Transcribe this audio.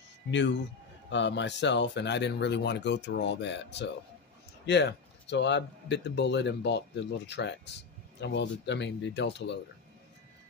New myself, and I didn't really want to go through all that. So yeah, so I bit the bullet and bought the little tracks. Well, I mean the Delta loader.